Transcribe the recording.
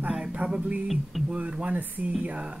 I probably would want to see